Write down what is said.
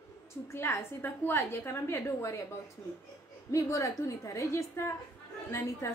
To class, itakuwaje? Akanambia, "Don't worry about me, mi bora tu nitaregister na nita."